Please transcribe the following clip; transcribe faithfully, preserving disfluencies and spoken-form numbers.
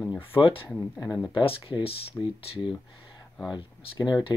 In your foot, and, and in the best case lead to uh, skin irritation.